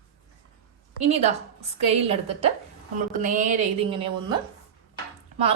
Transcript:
ഇനി ഇതാ സ്കെയിലെടുത്തിട്ട് നമ്മൾക്ക് നേരെ ഇതിങ്ങനെ ഒന്ന് മാർക്ക്.